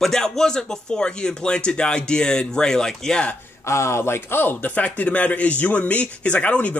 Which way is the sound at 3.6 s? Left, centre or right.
Left.